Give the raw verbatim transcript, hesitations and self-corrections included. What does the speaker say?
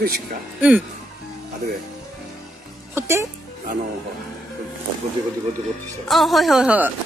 か。うん。あれで。ホテ？あの、ほら、ゴテゴテゴテゴテした。あ、はいはいはい。